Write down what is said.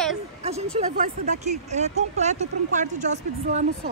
A gente levou esse daqui completo para um quarto de hóspedes lá no